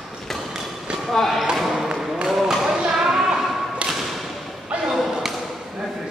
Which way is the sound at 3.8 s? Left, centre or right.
Centre.